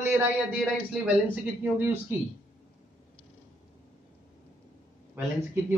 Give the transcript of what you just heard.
ले रहा है या दे रहा है, इसलिए वैलेंसी कितनी होगी उसकी, वैलेंसी कितनी?